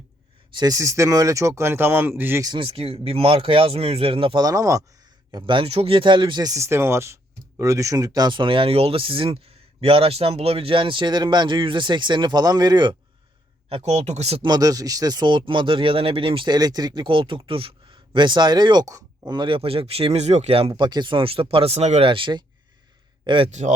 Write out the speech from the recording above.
Ses sistemi öyle çok hani tamam diyeceksiniz ki bir marka yazmıyor üzerinde falan ama ya bence çok yeterli bir ses sistemi var. Öyle düşündükten sonra yani yolda sizin bir araçtan bulabileceğiniz şeylerin bence %80'ini falan veriyor. Ha, koltuk ısıtmadır, işte soğutmadır ya da ne bileyim işte elektrikli koltuktur vesaire yok. Onları yapacak bir şeyimiz yok. Yani bu paket sonuçta parasına göre her şey. Evet.